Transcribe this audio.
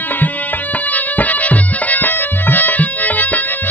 (no speech)